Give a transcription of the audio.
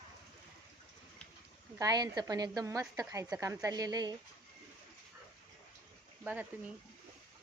गायांचं पण एकदम मस्त खायचं काम चाललेलं आहे. बघा तुम्ही.